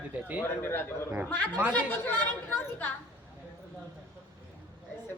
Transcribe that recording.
त्याची. मग आता तुला त्याची वॉरंटी नव्हती का?